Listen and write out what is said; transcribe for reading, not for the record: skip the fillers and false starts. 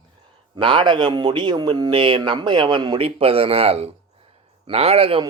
நாடகம் முடியும் முன்னே நம்மை அவன் முடிப்பதனால், நாடகம்.